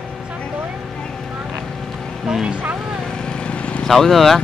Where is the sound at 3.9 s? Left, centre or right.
Centre.